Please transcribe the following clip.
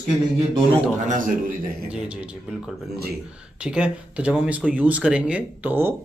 उसके लिए ये दोनों उठाना जरूरी रहेगा। जी जी जी, बिल्कुल बिल्कुल जी। ठीक है, तो जब हम इसको यूज़ करेंगे तो।